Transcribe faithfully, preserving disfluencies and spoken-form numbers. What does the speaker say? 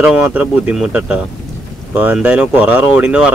മാത്രം ബുദ്ധിമുട്ടാ. അപ്പോൾ എന്തായാലും കുറേ റോഡിന്റെ.